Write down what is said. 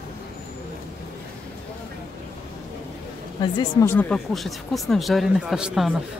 А здесь можно покушать вкусных жареных каштанов.